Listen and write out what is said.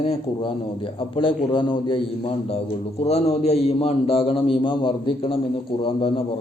ഖുർആൻ ഓതിയ, അപ്പോഴേ ഖുർആൻ ഓതിയ ഈമാൻ ഉണ്ടാകുള്ളൂ. ഖുർആൻ ഓതിയ ഈമാൻ ഉണ്ടാകണം, ഈമാൻ വർദ്ധിക്കണം എന്ന് ഖുർആൻ തന്നെ പറഞ്ഞു.